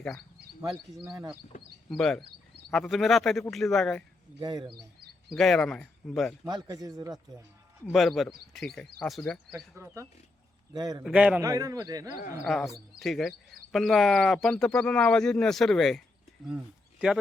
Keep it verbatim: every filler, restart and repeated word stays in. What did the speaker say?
का? मालकीची नाही ना. बर, आता तुम्ही राहताय ते कुठली जागा आहे? गायरा नाही. गैरान आहे, बर. मालकाचे राहतोय आम्ही. बर बर ठीक आहे, असू द्या. कशात राहता? गायरा. गैरान. गायरांमध्ये आहे ना? हा, ठीक आहे. पण अं, पंतप्रधान आवास योजना सर्वे आहे. हम्म. ते आता.